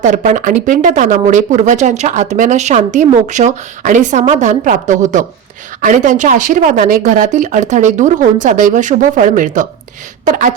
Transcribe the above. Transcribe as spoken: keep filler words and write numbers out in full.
तर्पण आणि पिंडदानामुळे पूर्वजांच्या आत्म्यांना शांती, मोक्ष आणि समाधान प्राप्त होतं आणि त्यांच्या आशीर्वादाने घरातील अडथळे दूर होऊन सदैव शुभफळ मिळतं. तर.